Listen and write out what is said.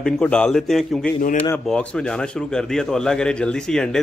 अब इनको डाल देते हैं क्योंकि इन्होंने ना बॉक्स में जाना शुरू कर दिया, तो अल्लाह करे जल्दी से ये अंडे।